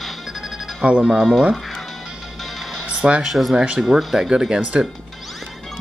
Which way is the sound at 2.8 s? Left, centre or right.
Right.